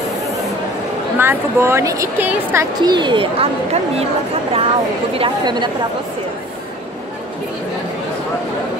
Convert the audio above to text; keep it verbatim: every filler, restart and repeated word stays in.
Marco Boni. E quem está aqui? A Camila Cabral. Vou virar a câmera para vocês.